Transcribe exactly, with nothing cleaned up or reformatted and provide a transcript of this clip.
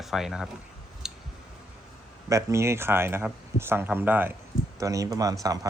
ไฟนะครับ แบตมีให้ขายนะครับ สั่งทำได้ ตัวนี้ประมาณ สามพัน